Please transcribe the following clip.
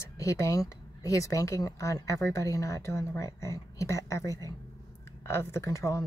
He's banking on everybody not doing the right thing. He bet everything of the control.